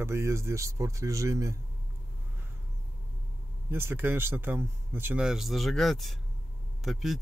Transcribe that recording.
Когда ездишь в спортрежиме. Если, конечно, там начинаешь зажигать, топить.